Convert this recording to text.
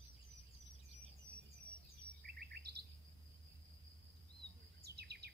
(no speech)